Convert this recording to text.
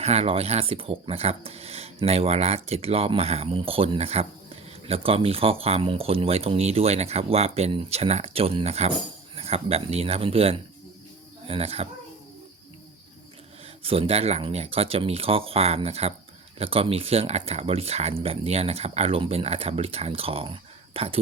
2556 นะครับ ในวาระ7รอบมหามงคลนะครับ แล้วก็มีข้อความมงคลไว้ตรงนี้ด้วยนะครับ ว่าเป็นชนะจนนะครับ แบบนี้นะเพื่อนๆนะครับ ส่วนด้านหลังเนี่ยก็จะมีข้อความนะครับ แล้วก็มีเครื่องอัฐบริขารแบบนี้นะครับ อารมณ์เป็นอัฐบริขารของพระธุ